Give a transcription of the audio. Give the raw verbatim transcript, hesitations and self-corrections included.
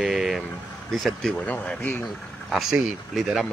Dice el tipo, ¿no? Así, literalmente.